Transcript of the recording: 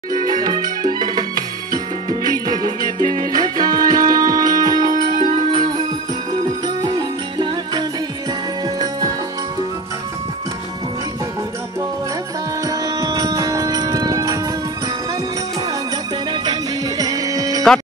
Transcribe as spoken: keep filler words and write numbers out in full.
ᱠᱟᱴ।